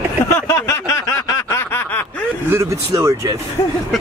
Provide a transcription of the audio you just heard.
A little bit slower, Jeff.